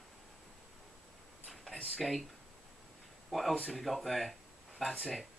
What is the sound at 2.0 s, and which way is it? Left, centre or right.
Speech, centre.